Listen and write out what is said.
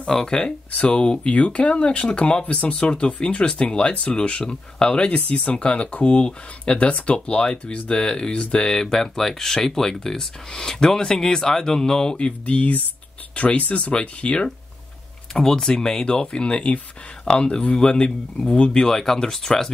Okay, so you can actually come up with some sort of interesting light solution. I already see some kind of cool desktop light with the bent like shape like this. The only thing is, I don't know if these traces right here, what they made of, when they would be like under stress.